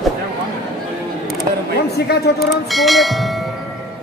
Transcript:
Rom Sika Chotu Rom school.